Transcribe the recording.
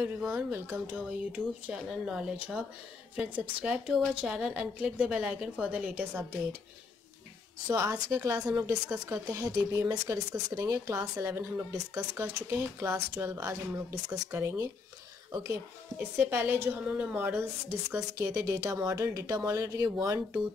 Everyone, welcome to our YouTube channel Knowledge Hub. Friends, subscribe to our channel and click the bell icon for the latest update. So आज का class हम लोग discuss करते हैं DBMS का discuss करेंगे। Class 11 हम लोग डिस्कस कर चुके हैं, क्लास 12 आज हम लोग डिस्कस करेंगे। ओके, इससे पहले जो हम लोग ने मॉडल्स डिस्कस किए थे, डेटा मॉडल के 1, 2,